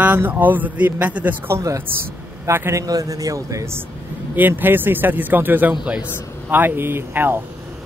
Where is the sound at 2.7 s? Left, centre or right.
Right.